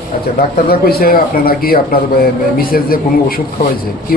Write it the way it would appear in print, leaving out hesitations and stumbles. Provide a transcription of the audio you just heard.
আচ্ছা, ডাক্তাররা কইছে আপনার নাকি আপনার মিসেস যে কোনো ওষুধ খাওয়াইছে, কি?